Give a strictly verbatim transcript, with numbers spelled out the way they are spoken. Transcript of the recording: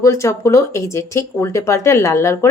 গোল চপগুলো এই যে ঠিক উল্টে পাল্টে লাল লাল করে।